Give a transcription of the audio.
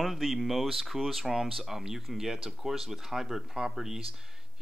One of the most coolest ROMs you can get, of course, with hybrid properties.